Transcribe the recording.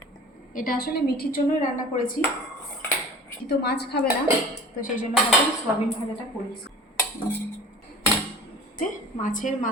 এটা আসলে মিঠির জন্যই রান্না করেছি, তো মাছ খাবে না, তো সেই জন্য ভাবলাম সয়াবিন ভাজাটা করি। মাছের।